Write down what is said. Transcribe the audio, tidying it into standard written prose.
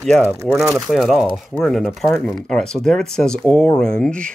Yeah, we're not on a plane at all. We're in an apartment. All right, so there it says orange.